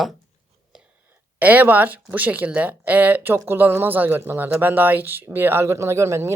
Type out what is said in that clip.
E var bu şekilde. E çok kullanılmaz algoritmalarda. Ben daha hiç bir algoritmada görmedim.